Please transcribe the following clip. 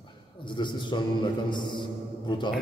Also das ist schon eine ganz brutale.